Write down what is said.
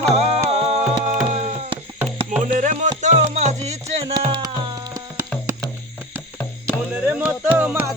হয়। মনের মতো মাঝি চেনা, মনের মতো।